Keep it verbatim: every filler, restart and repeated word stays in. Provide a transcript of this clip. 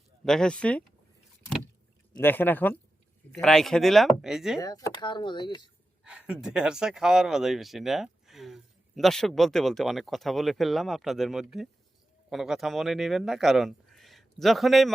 দেখাচ্ছি, দেখেন এখন রাইখে দিলাম। এই যে খাওয়ার মজাই বেশি, দেড়শা খাওয়ার মজাই বেশি না। দর্শক, বলতে বলতে অনেক কথা বলে ফেললাম আপনাদের মধ্যে, কোনো কথা মনে নেবেন না, কারণ যখন এই।